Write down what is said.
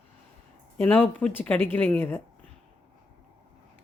என்னவோ பூச்சி கடிக்கலைங்க இதை.